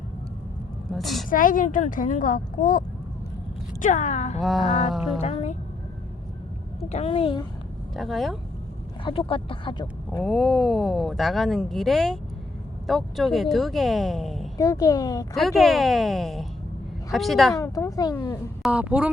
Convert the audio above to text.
맞아. 사이즈는 좀 되는 것 같고. 쫙. 와. 아, 좀 작네. 좀 작네요. 작아요? 가족 같다, 가족. 오, 나가는 길에 떡조개 두 개. 두 개. 두 개. 갑시다. 형이랑 동생. 아, 보름.